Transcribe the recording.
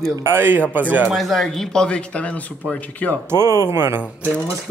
Aí, rapaziada. Tem um mais larguinho, pode ver aqui, tá vendo o suporte aqui, ó. Pô, mano. Tem umas que